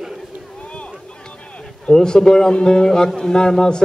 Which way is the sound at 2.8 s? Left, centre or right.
Centre.